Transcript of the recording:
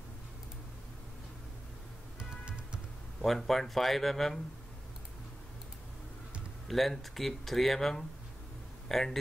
1.5 mm, length keep 3 mm, and